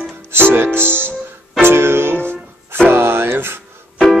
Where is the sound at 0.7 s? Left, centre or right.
Right.